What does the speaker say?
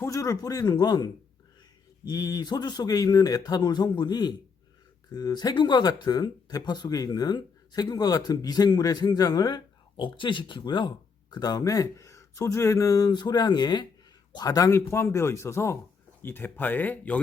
소주를 뿌리는 건 이 소주 속에 있는 에탄올 성분이 그 세균과 같은 대파 속에 있는 세균과 같은 미생물의 생장을 억제시키고요. 그 다음에 소주에는 소량의 과당이 포함되어 있어서 이 대파에